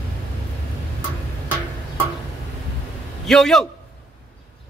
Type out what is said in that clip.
Yo, yo!